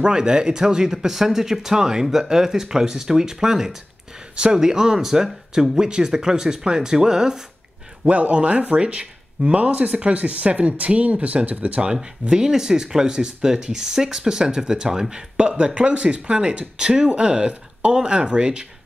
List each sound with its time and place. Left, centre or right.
0.0 s speech: right
8.1 s speech: right
11.9 s speech: right